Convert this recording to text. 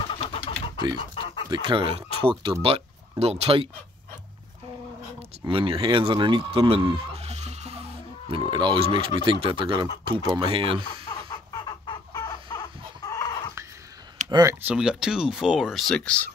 They kind of twerk their butt real tight when your hand's underneath them, and anyway, it always makes me think that they're going to poop on my hand. All right, so we got 2, 4, 6,